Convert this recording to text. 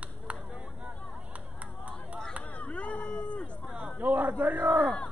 Go, Isaiah!